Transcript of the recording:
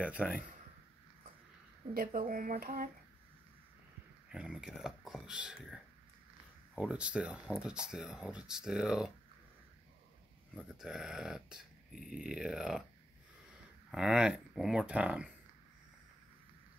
That thing. Dip it one more time. Here, let me get it up close here. Hold it still, hold it still, hold it still. Look at that. Yeah. All right, one more time.